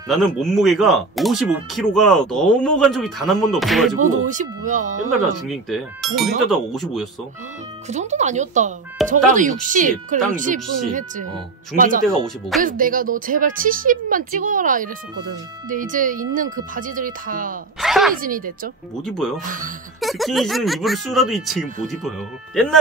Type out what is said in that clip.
나는 몸무게가 55kg가 넘어간 적이 단 한 번도 없어가지고. 뭐 옷이 뭐야. 옛날에 나 중딩 때. 고딩 때도 55였어. 그 정도는 아니었다. 적어도 60. 그래, 60은 했지. 중딩 때가 55. 그래서 내가 너 제발 70만 찍어라 이랬었거든. 근데 이제 있는 그 바지들이 다 스키니진이 됐죠? 못 입어요. 스키니진은 입을 수라도 있지 못 입어요. 옛날.